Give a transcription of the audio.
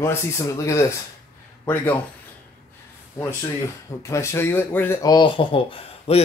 You want to see something? Look at this. Where'd it go? I want to show you. Can I show you it? Where is it? Oh, look at